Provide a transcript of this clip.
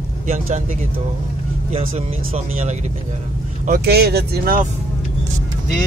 Yang cantik itu, yang suaminya lagi di penjara. Oke, that's enough.